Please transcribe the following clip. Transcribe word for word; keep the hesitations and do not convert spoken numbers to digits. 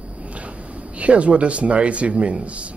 Here's what this narrative means.